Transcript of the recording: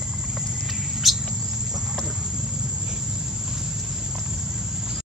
(no speech)